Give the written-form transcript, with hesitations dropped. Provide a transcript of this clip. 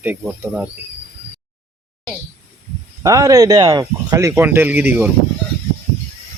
Take করতো না আর কি। আরে এটা খালি কন্টেলগিরি করবো।